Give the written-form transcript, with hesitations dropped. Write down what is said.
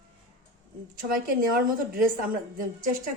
সবাইকে নেওয়ার মতো ড্রেস আমরা চেষ্টা।